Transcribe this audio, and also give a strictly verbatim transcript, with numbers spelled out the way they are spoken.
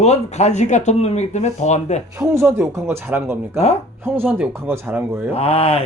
그건 간식 같은 놈이기 때문에 더 안 돼. 형수한테 욕한 거 잘한 겁니까? 어? 형수한테 욕한 거 잘한 거예요? 아.